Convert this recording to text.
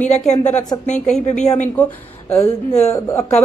के अंदर रख सकते हैं, कहीं पे भी हम इनको कवर।